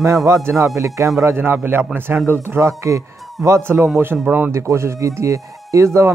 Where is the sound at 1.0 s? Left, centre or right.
Right.